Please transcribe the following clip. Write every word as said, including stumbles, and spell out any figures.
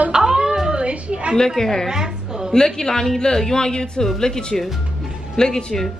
Oh, and she look at her. Look, Elani, look, you on YouTube. Look at you. Look at you.